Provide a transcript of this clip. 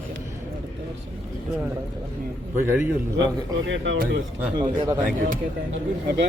പോയി കഴിക്കുമല്ലോ. Thank you.